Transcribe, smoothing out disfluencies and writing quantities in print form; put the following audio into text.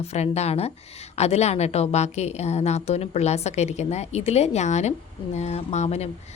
ഫ്രണ്ടാണ്. അതിലാണ് കേട്ടോ ബാക്കി നാത്തൂനും പിള്ളേഴ്സൊക്കെ ഇരിക്കുന്നത്. ഇതിൽ ഞാനും മാമനും.